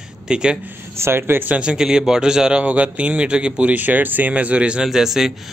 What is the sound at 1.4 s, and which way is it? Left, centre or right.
A man's voice, centre.